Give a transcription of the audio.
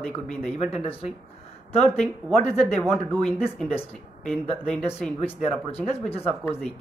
They could be in the event industry. Third thing, what is it they want to do in this industry, in the industry in which they are approaching us, which is of course the